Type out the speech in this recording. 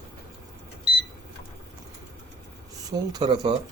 Sol tarafa.